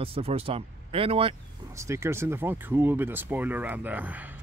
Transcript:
That's the first time. Anyway, stickers in the front, cool with the spoiler and the.